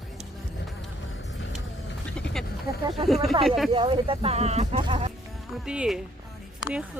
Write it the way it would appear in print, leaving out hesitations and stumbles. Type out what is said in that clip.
มันใส่อย่างเดียวเลยตา ดูดิ นี่คือ